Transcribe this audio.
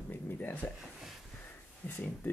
Miten se esiintyy.